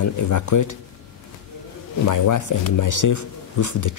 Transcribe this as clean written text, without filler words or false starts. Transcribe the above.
Evacuate my wife and myself with the.